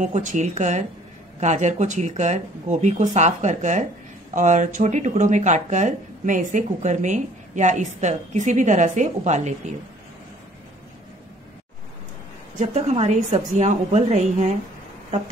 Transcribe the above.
को छीलकर, गाजर को छीलकर, गोभी को साफ कर कर और छोटे टुकड़ों में काटकर मैं इसे कुकर में या किसी भी तरह से उबाल लेती हूँ। जब तक हमारी सब्जियां उबल रही हैं तब